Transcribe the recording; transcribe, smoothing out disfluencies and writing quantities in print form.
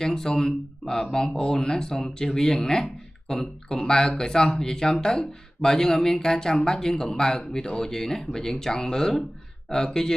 ចឹងសូមបងប្អូនណាសូមជៀសវាងណាកុំបើកឲ្យសោះនិយាយចំទៅបើយើងអត់មានការចាំបាច់យើងកុំបើកវីដេអូយើងណាបើយើងចង់មើលគឺ។